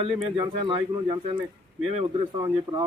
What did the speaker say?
మళ్ళీ మేము జనసేన నాయకులు, జనసేనని మేమే ఉద్ధరిస్తామని చెప్పి.